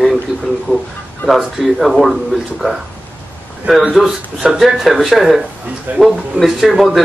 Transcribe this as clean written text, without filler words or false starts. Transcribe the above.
इनकी फिल्म को राष्ट्रीय अवार्ड मिल चुका है। जो सब्जेक्ट है, विषय है, वो निश्चय बहुत।